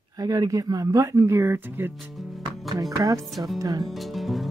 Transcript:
I got to get my butt in gear to get my craft stuff done.